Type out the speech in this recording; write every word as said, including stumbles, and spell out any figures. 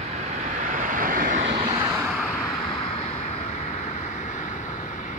(no speech)